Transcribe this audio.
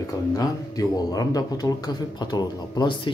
Qilingan, devorlar ham da потолок kafel, потолок lar plastik.